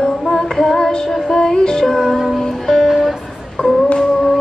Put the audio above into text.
马开始飞翔。